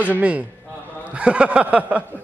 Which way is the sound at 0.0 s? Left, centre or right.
Centre.